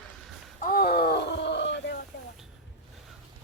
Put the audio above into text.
Oh, det var.